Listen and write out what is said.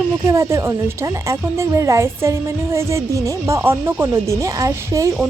মুখে ভাতের অনুষ্ঠান। এখন দেখবে রাইস সেরিমনি হয়ে যায় দিনে বা অন্য কোনো দিনে, আর সেই।